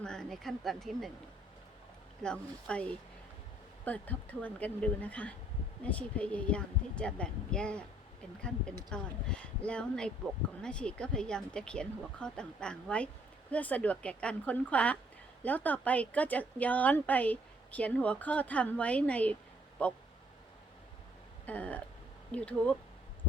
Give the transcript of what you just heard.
มาในขั้นตอนที่หนึ่ง ลองไป เปิดทบทวนกันดูนะคะแม่ชีพยายามที่จะแบ่งแยกเป็นขั้นเป็นตอน แล้วในปกของแม่ชีก็พยายามจะเขียนหัวข้อต่างๆไว้ เพื่อสะดวกแก่การค้นคว้า แล้วต่อไปก็จะย้อนไปเขียนหัวข้อทำไว้ในปก YouTube.